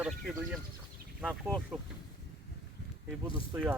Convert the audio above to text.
Зараз піду їм на кошу і буду стояти.